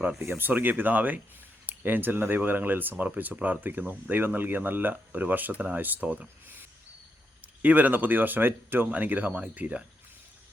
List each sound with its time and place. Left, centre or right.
0.3 s speech: right